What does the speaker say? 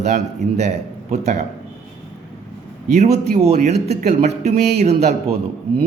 தான் இந்த புத்தகம். 21 எழுத்துக்கள் மட்டுமே இருந்தால் போதும்.